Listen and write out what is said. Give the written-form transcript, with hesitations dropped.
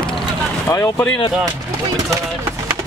Ja, jag hoppar in här. Time.